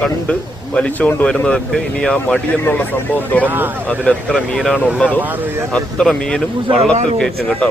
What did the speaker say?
കണ്ട് വലിച്ചുകൊണ്ട് വരുന്നതൊക്കെ ഇനി ആ മടി എന്നുള്ള സംഭവം തുറന്ന് അതിലെത്ര മീനാണുള്ളതോ അത്ര മീനും വള്ളത്തിൽ കയറ്റും കേട്ടോ.